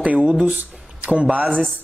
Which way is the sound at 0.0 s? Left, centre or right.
Right.